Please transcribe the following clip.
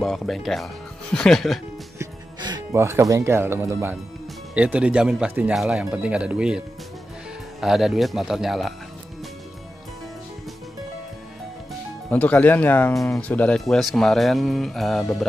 Bawa ke bengkel. Bawa ke bengkel teman-teman. Itu dijamin pasti nyala, yang penting ada duit. Ada duit motor nyala. Untuk kalian yang sudah request kemarin beberapa.